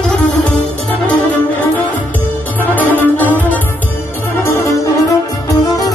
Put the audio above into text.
(no speech)